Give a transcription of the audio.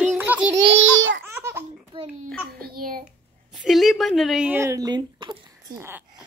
सिली बन रही है हरलीन।